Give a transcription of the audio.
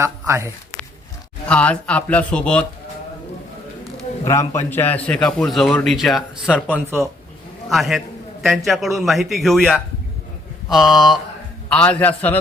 आहे. आज आपल्यासोबत ग्रामपंचायत शेकापूर जवर्डीच्या सरपंच आहेत, त्यांच्याकडून माहिती घेऊया. आज ह्या सनद.